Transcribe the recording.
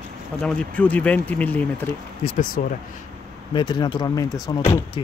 Parliamo di più di 20 mm di spessore. I vetri naturalmente sono tutti